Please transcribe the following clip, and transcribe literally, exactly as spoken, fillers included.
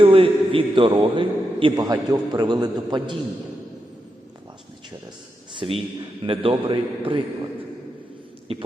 Від дороги і багатьох привели до падіння, власне, через свій недобрий приклад. І